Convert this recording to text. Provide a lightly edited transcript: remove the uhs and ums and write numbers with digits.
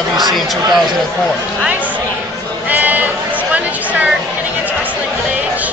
IWC in 2004. I see. And when did you start getting into wrestling? What age?